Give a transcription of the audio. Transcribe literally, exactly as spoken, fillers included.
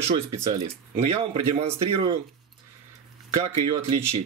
Большой специалист. Но я вам продемонстрирую, как ее отличить.